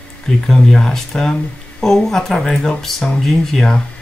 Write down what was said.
clicando e arrastando, ou através da opção de enviar.